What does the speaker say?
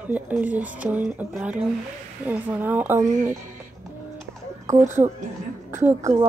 Let me just join a battle. And for now, go to a garage.